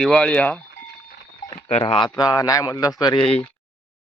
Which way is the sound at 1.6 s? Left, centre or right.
Left.